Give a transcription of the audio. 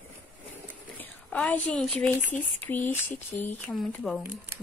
Ó, gente, veio esse squish aqui, que é muito bom.